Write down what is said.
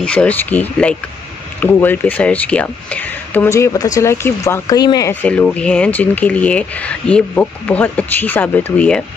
Research की, like Google पे search किया, तो मुझे ये पता चला कि वाकई में ऐसे लोग हैं जिनके लिए ये बुक बहुत अच्छी साबित हुई है।